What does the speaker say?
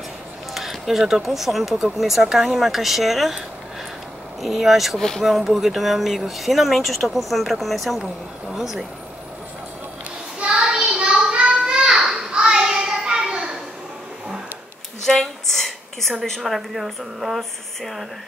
Eu já tô com fome porque eu comi só carne e macaxeira. E eu acho que eu vou comer um hambúrguer do meu amigo, que finalmente eu estou com fome pra comer esse hambúrguer. Vamos ver. Gente, que sanduíche maravilhoso. Nossa Senhora.